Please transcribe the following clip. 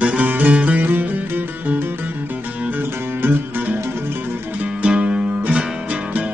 (no speech)